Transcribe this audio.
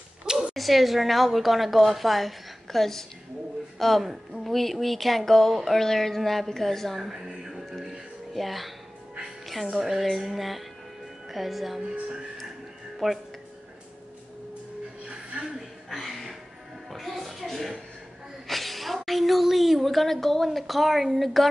This is right now we're gonna go at 5 because we can't go earlier than that because yeah, can't go earlier than that because work. Finally, we're gonna go in the car and gonna.